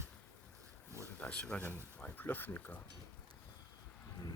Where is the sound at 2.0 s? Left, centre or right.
Left.